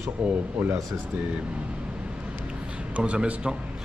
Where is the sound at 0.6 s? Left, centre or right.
Right.